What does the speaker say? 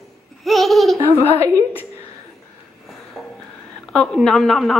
A bite? Oh, nom nom nom.